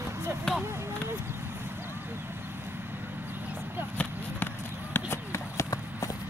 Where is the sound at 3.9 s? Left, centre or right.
Left.